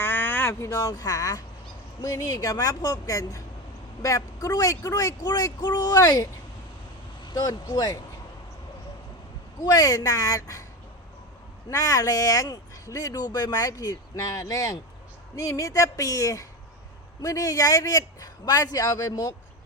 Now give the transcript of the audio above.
พี่น้องค่ะ มื้อนี้ก็มาพบกัน แบบกล้วยกล้วยกล้วยกล้วย ต้นกล้วย กล้วยนา หน้าแล้งฤดูใบไม้ผลิหน้าแล้ง นี่มีแต่ปี มื้อนี้ยายฤทธิ์ว่าสิเอาไปหมก